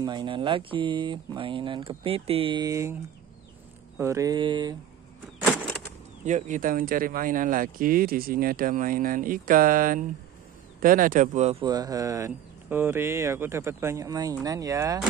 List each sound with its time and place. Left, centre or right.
0.0 s speech: centre
4.0 s speech: centre
5.4 s a sound: centre
6.2 s speech: right; by 15.0 s centre